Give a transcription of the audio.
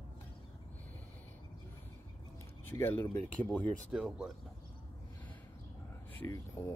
She got a little bit of kibble here still, but she